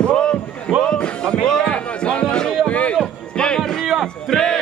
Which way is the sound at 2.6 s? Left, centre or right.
Left.